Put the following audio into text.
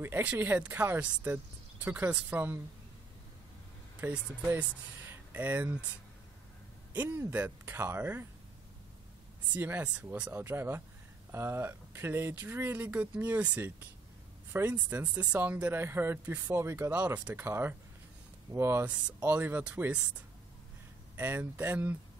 We actually had cars that took us from place to place, and in that car, CMS, who was our driver, played really good music. For instance, the song that I heard before we got out of the car was Oliver Twist, and then